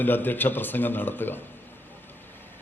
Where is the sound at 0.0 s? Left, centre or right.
Left.